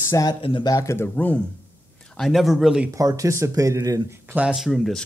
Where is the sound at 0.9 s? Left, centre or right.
Left.